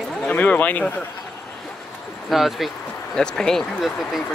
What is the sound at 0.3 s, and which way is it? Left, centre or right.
Speech, left.